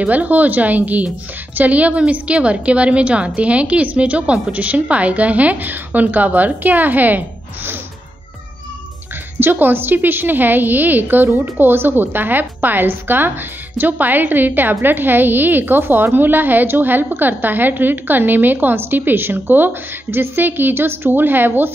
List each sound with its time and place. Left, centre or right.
0.0 s a woman's voice: right
9.4 s a woman's voice: right